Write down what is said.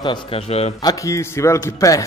Otázka, že aký si veľký pes?